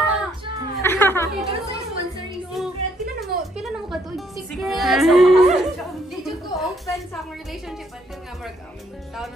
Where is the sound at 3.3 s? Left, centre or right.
Right.